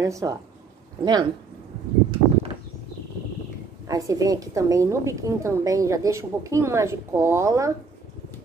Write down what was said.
Olha só, tá vendo? Aí você vem aqui também no biquinho também, já deixa um pouquinho mais de cola.